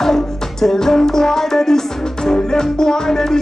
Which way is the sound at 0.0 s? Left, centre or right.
Centre.